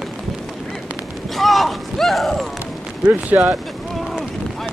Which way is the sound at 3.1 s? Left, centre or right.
Right.